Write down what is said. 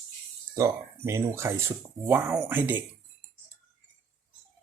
ก็เมนูไข่สุดว้าวให้เด็ก